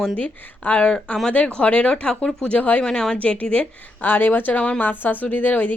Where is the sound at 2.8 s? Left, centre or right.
Centre.